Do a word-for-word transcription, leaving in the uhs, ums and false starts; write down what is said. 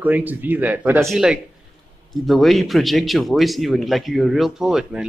Going to be that. But I feel like the way you project your voice, even like you're a real poet, man.